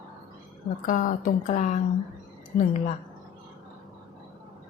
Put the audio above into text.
แล้วก็ตรงกลาง1หลัก